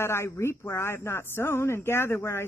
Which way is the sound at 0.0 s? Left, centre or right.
Left.